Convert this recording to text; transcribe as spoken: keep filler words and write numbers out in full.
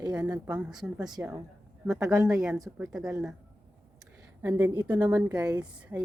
Ayan, nagpanghuson pa siya, oh. Matagal na yan, super tagal na. And then ito naman guys,